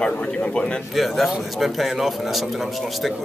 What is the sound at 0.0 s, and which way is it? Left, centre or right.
Speech, centre.